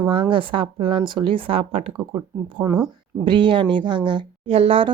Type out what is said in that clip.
வாங்க சாப்பிட்லான்னு சொல்லி சாப்பாட்டுக்கு கூட்டின்னு போனோம். பிரியாணி தாங்க. எல்லாரும்.